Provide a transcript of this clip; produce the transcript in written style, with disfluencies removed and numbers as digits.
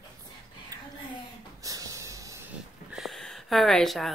All right, y'all.